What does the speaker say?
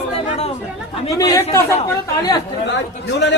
तुम्ही एक तासात परत आले असते.